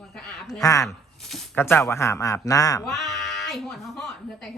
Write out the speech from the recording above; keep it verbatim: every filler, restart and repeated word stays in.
มันก็อาบเลย ห่านก็เจ้าว่าห้ามอาบน้ำ ว้ายห่อนห่อนเหือแต่